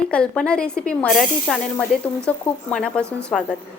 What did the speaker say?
कल्पना रेसिपी मराठी चॅनेलमध्ये तुमचं खूप मनापासून स्वागत.